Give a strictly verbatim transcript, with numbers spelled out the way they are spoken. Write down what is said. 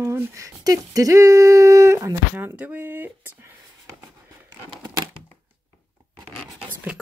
Do, do, do, and I can't do it. It's because